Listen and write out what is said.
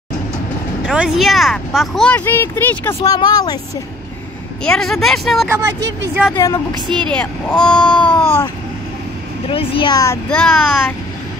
Друзья, похоже, электричка сломалась. И РЖДшный локомотив везет ее на буксире. О, друзья, да.